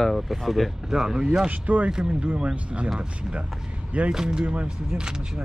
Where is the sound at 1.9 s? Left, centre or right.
Right.